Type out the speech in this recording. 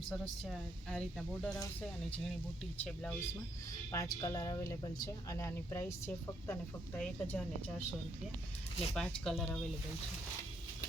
સરસ છે. આ રીતના બોર્ડર આવશે અને ઝીણી બુટી છે બ્લાઉઝમાં. પાંચ કલર અવેલેબલ છે અને આની પ્રાઇસ છે ફક્ત ને ફક્ત 1400 રૂપિયા અને પાંચ કલર અવેલેબલ છે.